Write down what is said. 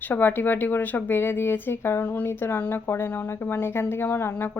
সব বাটি বাটি করে সব বেড়ে দিয়েছি, কারণ উনি তো রান্না করে না, ওনাকে মানে এখান থেকে আমার রান্না।